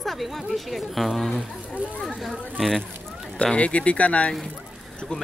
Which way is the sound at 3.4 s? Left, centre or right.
Left.